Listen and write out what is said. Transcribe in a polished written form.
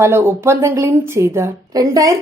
பல ஒப்பந்தங்களையும் செய்தார்.